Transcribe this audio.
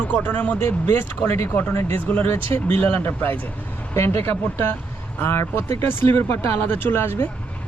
কটনের মধ্যে best quality কটনের ড্রেসগুলো রয়েছে বিল্লাল এন্টারপ্রাইজে। প্যান্টের কাপড়টা আর প্রত্যেকটা স্লিভের পার্টটা আলাদা চলে আসবে।